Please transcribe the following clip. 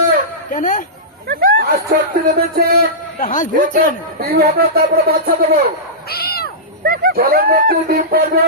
কেন? হাঁস চড়তে নেমেছে। তা হাঁস ঘুরছে কেন? ডিম হবে, তারপরে বাচ্চা দেবো। জলের মধ্যে ডিম পারবে।